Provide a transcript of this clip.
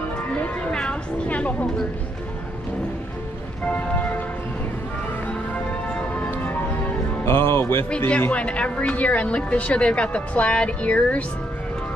Mickey Mouse candle holders. Oh, with We get one every year, and look, this year they've got the plaid ears.